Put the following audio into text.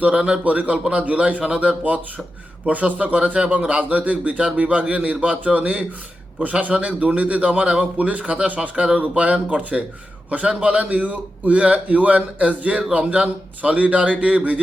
উত্তরণের পরিকল্পনা জুলাই সনদের পথ প্রশস্ত করেছে এবং রাজনৈতিক, বিচার বিভাগীয়, নির্বাচনী, প্রশাসনিক দুর্নীতি দমন এবং পুলিশ খাতের সংস্কারের রূপায়ণ করছে। হোসেন বলেন, ইউএনএসজির রমজান সলিডারিটি।